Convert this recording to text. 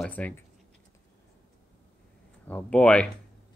I think. Oh boy.